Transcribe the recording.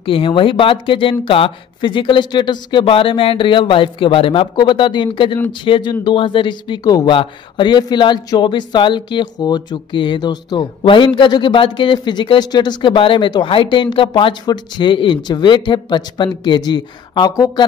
हैं। वही बात किया जाए इनका फिजिकल स्टेटस के बारे में and real life के बारे में, आपको बता दूं इनका जन्म 6 जून 2000 ईस्वी को हुआ और ये फिलहाल 24 साल के हो चुके हैं दोस्तों। वही इनका जो कि बात किया जाए फिजिकल स्टेटस के बारे में तो हाइट है इनका 5 foot 6 inch, wait है 55 kg, आंखों का।